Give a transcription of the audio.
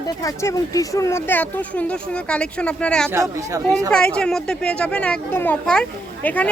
থাকছে এবং টিস্যুর মধ্যে এত সুন্দর সুন্দর কালেকশন আপনারা এত কম প্রাইজের মধ্যে পেয়ে যাবেন, একদম অফার এখানে।